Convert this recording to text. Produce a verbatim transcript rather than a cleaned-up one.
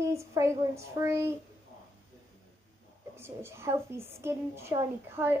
Fragrance free, healthy skin, shiny coat.